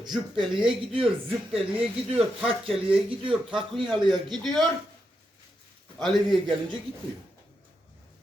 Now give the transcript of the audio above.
Cübbeli'ye gidiyor, züppeli'ye gidiyor, takkeli'ye gidiyor, takunyalı'ya gidiyor. Alevi'ye gelince gitmiyor.